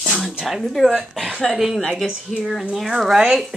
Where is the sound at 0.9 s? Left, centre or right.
Centre.